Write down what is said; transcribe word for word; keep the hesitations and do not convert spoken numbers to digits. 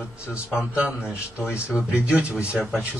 Вот спонтанное, что если вы придете, вы себя почувствуете.